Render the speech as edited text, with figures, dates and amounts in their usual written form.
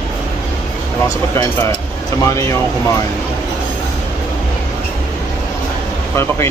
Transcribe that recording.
Mga kasabot, kain tayo. Samahan niyo ako kumain. Para pa kayo.